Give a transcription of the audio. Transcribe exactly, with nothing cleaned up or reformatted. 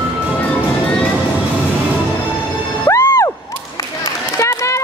Woo! Good job,